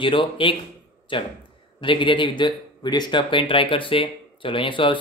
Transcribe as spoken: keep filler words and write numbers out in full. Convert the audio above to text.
Zero એક. ચલો, દરેક વિદ્યાર્થી વિડીયો સ્ટોપ કરીને ટ્રાય કરશે. ચલો, અહીંયા શું આવશે?